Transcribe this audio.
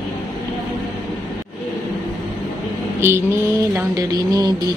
Ini laundry ni di.